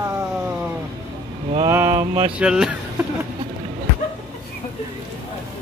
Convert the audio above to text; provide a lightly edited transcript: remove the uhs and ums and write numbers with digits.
Wow, mashallah.